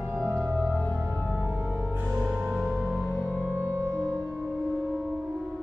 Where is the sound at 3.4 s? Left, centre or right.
Right.